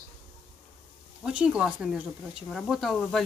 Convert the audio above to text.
Очень классно, между прочим. Работал во